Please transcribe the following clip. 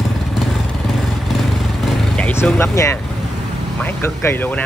Chạy sướng lắm nha, máy cực kỳ luôn anh em.